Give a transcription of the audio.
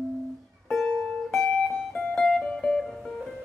(no speech)